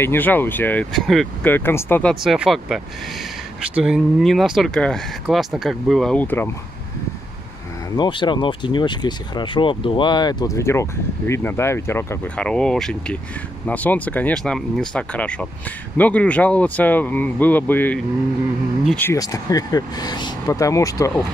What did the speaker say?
Я не жалуюсь, это констатация факта, что не настолько классно, как было утром. Но все равно в тенечке, если хорошо, обдувает. Вот ветерок, видно, да, ветерок какой хорошенький. На солнце, конечно, не так хорошо. Но, говорю, жаловаться было бы нечестно, потому что... Ох,